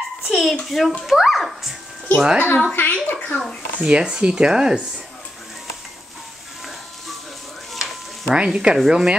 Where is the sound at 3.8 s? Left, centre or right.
Centre.